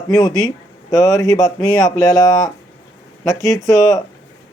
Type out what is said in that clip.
बातमी होती. तर ही बातमी आपल्याला नक्कीच.